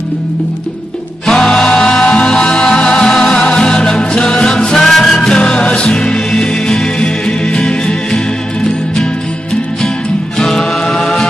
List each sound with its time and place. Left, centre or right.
1.2 s music: centre
5.2 s music: left
10.4 s chant: centre